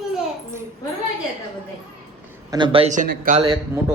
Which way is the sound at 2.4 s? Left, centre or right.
Centre.